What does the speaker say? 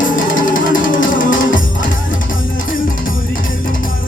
ആചാരം മനസ്സിൽ നിന്നൊരിക്കലും.